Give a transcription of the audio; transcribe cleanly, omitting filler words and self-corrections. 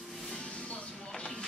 Plus, Washington.